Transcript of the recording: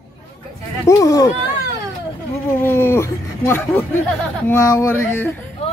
Ngawur, ngawur iki.